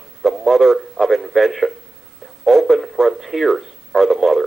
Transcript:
The mother of invention. Open frontiers are the mother.